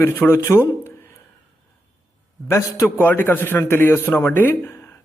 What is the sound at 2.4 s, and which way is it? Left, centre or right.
Speech, left.